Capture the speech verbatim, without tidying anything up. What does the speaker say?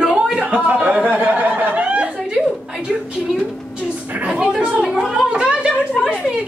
No, I don't. Uh, yes, I do. I do. Can you just? I think there's something wrong. Oh God, don't touch me.